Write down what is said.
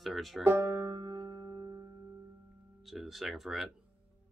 Third string to the second fret.